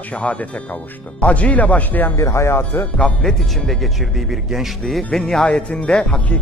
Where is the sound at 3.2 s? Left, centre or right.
Centre.